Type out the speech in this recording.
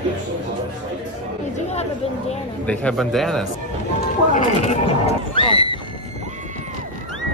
They do have a bandana. They have bandanas.